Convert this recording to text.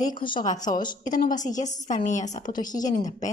Φρεντερίκος ο Αγαθός ήταν ο βασιλιάς της Δανίας από το 1095.